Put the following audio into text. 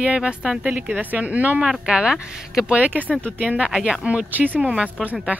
Hay bastante liquidación no marcada, que puede que esté en tu tienda haya muchísimo más porcentaje.